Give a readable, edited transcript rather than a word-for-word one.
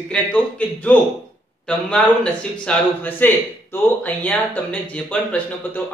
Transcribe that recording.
Secret કહું કે જો તમારું નસીબ સારું હશે તો અહીંયા તમને જે પણ પ્રશ્નપત્રો.